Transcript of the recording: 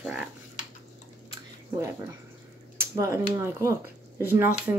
Crap. Whatever. But I mean, like, look, there's nothing.